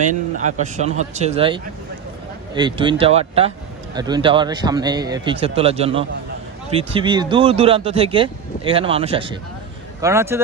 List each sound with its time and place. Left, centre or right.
0.1 s speech: right